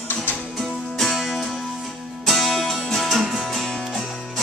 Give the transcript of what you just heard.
(no speech)